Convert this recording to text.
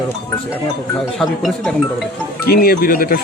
রক্ষা করছে। এখন সার্বিক পরিস্থিতি এখন মোটামুটি। কি নিয়ে বিরোধ এটা?